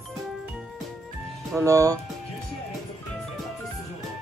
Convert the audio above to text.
ロロ。